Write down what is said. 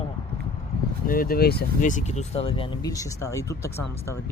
Ну і дивися, дивись, які тут стали вени, більше стали, і тут так само стали.